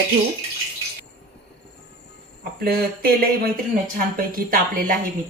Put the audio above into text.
ठेवू. आपलं तेलही मैत्रिणी छानपैकी तापलेलं आहे. मी.